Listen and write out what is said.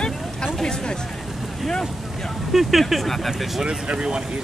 I don't taste fish. Yeah. It's not that fishy. What is everyone eating?